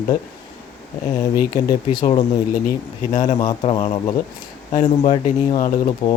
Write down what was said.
Weekend എപ്പിസോഡൊന്നും ഇല്ല, ഇനി finale മാത്രമാണുള്ളത്. അതിന് മുമ്പായിട്ട് ഇനിയും ആളുകൾ.